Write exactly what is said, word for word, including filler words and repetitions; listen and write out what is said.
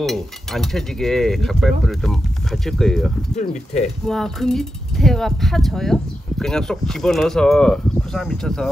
안 쳐지게 각파이프를 좀 받칠 거예요. 술 밑에. 와, 그 밑에가 파져요? 그냥 쏙 집어넣어서 쿠사미 쳐서.